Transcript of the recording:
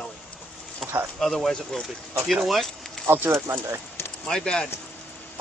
Okay. Otherwise, it will be. Okay. You know what? I'll do it Monday. My bad.